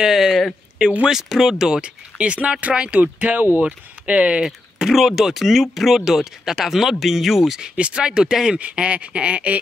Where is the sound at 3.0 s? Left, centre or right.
Right.